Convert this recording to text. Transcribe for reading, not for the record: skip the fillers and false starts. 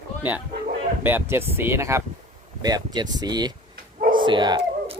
เนี่ย แบบเจ็ดสีนะครับ แบบเจ็ดสี เสือ